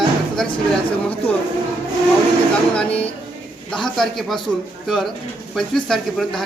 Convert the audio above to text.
रक्तदान शिबिराचं महत्त्व माऊलींनी जाणून आणि 10 तारखेपासून तर 25 तारखेपर्यंत हा.